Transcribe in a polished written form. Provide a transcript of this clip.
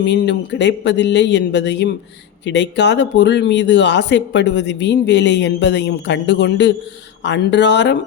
மீண்டும் கிடைப்பதில்லை என்பதையும், கிடைக்காத பொருள் மீது ஆசைப்படுவது வீண் வேலை என்பதையும் கண்டுகொண்டு அன்றாடம்.